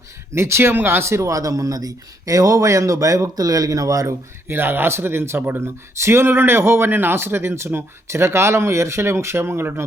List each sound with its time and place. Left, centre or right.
0.3 s speech: right
1.0 s speech: right
1.3 s speech: right
4.0 s speech: right